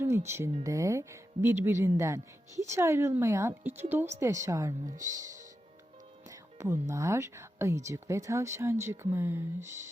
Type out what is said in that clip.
İçinde birbirinden hiç ayrılmayan iki dost yaşarmış. Bunlar ayıcık ve tavşancıkmış.